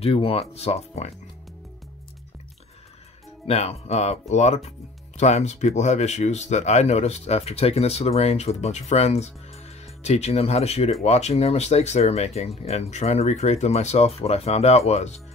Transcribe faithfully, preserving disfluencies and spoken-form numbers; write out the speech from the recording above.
Do want soft point. Now, uh, a lot of times people have issues that I noticed after taking this to the range with a bunch of friends, teaching them how to shoot it, watching their mistakes they were making, and trying to recreate them myself. What I found out was